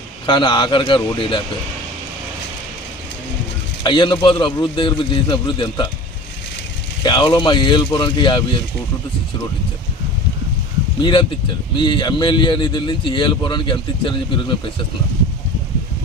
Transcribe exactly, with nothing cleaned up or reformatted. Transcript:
కానీ ఆఖరిగా రోడ్డు వేయలేకపోయారు. అయ్యన్న పాత్రుడు అభివృద్ధి దగ్గర మీరు చేసిన అభివృద్ధి ఎంత? కేవలం మా ఏఎల్పురానికి యాభై ఐదు కోట్లతో సిసి రోడ్లు ఇచ్చారు. మీరెంత ఇచ్చారు? మీ ఎమ్మెల్యే నిధుల నుంచి ఏఎల్పురానికి ఎంత ఇచ్చారని చెప్పి ఈరోజు మేము ప్రశ్నిస్తున్నాం.